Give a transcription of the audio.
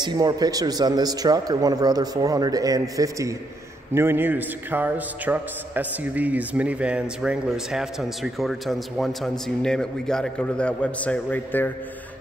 See more pictures on this truck or one of our other 450 new and used cars, trucks, SUVs, minivans, Wranglers, half tons, three-quarter tons, one tons, you name it, we got it. Go to that website right there,